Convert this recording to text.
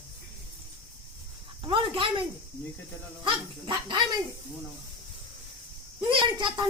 లోన గాయమైంది. నీకే తెలియాలి. గాయమైంది. ఇది ఏం చేస్తాను?